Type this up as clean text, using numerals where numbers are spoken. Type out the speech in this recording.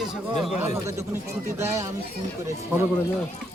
আমাকে যখন ছুটি দেয় আমি ফোন করেছি। কবে করেছে?